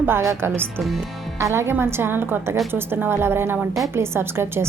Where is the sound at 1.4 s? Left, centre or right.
Right.